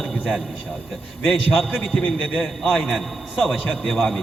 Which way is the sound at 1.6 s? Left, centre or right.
Centre.